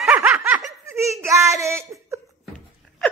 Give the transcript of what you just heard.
He got it.